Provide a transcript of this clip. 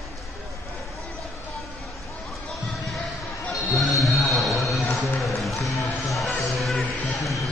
Brennan Howell, 11 to gold, and Chandler Shaw, 48 seconds.